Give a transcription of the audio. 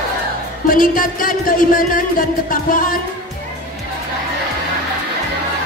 Meningkatkan keimanan dan ketakwaan.